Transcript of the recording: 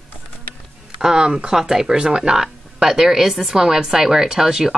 Cloth diapers and whatnot. But there is this one website where it tells you